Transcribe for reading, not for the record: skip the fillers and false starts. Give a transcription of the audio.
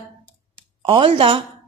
All the